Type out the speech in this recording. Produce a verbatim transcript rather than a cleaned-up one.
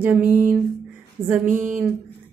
ज़मीन, ज़मीन।